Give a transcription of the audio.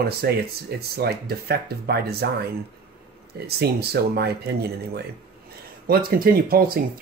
To say it's like defective by design. It seems so in my opinion anyway. Well, let's continue pulsing.